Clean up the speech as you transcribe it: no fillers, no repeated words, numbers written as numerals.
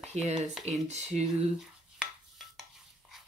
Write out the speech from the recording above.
Appears into.